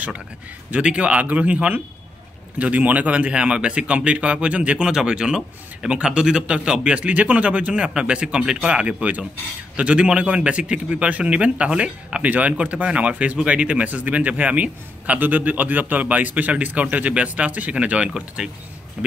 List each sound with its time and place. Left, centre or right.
0.7 s a man's voice: right
4.8 s a man's voice: centre
7.7 s a man's voice: right
11.1 s a man's voice: right
12.3 s a man's voice: right
13.8 s a man's voice: right
15.1 s a man's voice: right
18.1 s speech: centre